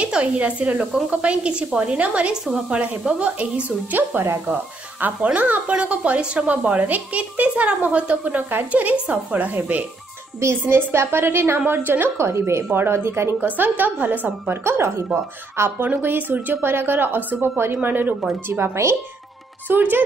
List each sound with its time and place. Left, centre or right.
0.0 s a child's voice: right
10.7 s a woman's voice: right
12.2 s a woman's voice: right
12.7 s a woman's voice: right
13.4 s speech: right
14.5 s a woman's voice: right
15.8 s a woman's voice: right
17.8 s speech: right
18.5 s a woman's voice: right
19.7 s speech: right